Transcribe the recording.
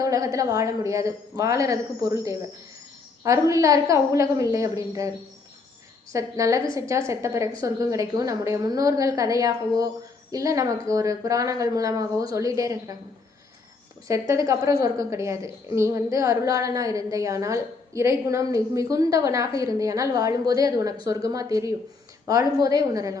உலகத்தில் வாழ முடியாது. வாழறதுக்கு பொருள் தேவை. அருள் இல்லாருக்கு அவ்வுலகம் இல்லை அப்படின்றார். நல்லது செஞ்சால் செத்த பிறகு சொர்க்கம் கிடைக்கும். நம்முடைய முன்னோர்கள் கதையாகவோ இல்லை நமக்கு ஒரு புராணங்கள் மூலமாகவோ சொல்லிகிட்டே இருக்கிறாங்க. செத்ததுக்கு அப்புறம் சொர்க்கம் கிடையாது. நீ வந்து அருளாளனாக இருந்தையானால், இறைகுணம் மிகுந்தவனாக இருந்தையானால் வாழும்போதே அது உனக்கு சொர்க்கமாக தெரியும். வாழும்போதே உணரலாம்.